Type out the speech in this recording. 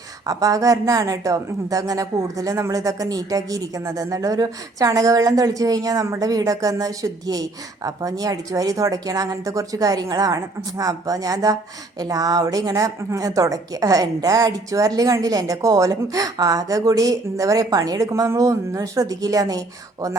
അപ്പോൾ ആ കാരണമാണ് കേട്ടോ ഇതങ്ങനെ കൂടുതൽ നമ്മളിതൊക്കെ നീറ്റാക്കി ഇരിക്കുന്നത്. നല്ലൊരു ചാണകവെള്ളം തെളിച്ച് കഴിഞ്ഞാൽ നമ്മുടെ വീടൊക്കെ ഒന്ന് ശുദ്ധിയായി. അപ്പോൾ ഇനി അടിച്ചു വാരി തുടയ്ക്കണം, അങ്ങനത്തെ കുറച്ച് കാര്യങ്ങളാണ്. അപ്പോൾ ഞാൻ എന്താ എല്ലാവിടെയും ഇങ്ങനെ തുടയ്ക്കുക. എന്റെ അടിച്ചു വാരൽ കണ്ടില്ല, എന്റെ കോലം ആകെ കൂടി എന്താ പറയുക, പണിയെടുക്കുമ്പോൾ നമ്മളൊന്നും ശ്രദ്ധിക്കില്ല എന്നേ.